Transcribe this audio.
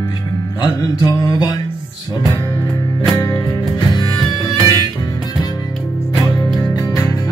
Ich bin ein alter weißer Mann.